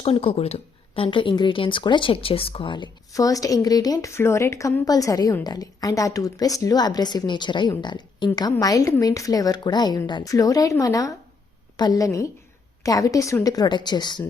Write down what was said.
కొనుక్కోకూడదు. దాంట్లో ఇంగ్రీడియంట్స్ కూడా చెక్ చేసుకోవాలి. First ingredient fluoride compulsory ఉండాలి. అండ్ ఆ టూత్పేస్ట్ లో అబ్రెసివ్ నేచర్ అయి ఉండాలి. ఇంకా mild mint flavour కూడా అయి ఉండాలి. ఫ్లోరైడ్ మన పళ్ళని క్యావిటీస్ నుండి ప్రొటెక్ట్ చేస్తుంది.